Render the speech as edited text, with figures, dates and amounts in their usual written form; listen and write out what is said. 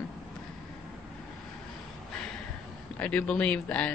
I do believe that.